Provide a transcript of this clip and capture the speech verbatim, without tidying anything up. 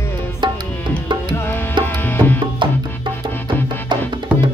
से मेरा।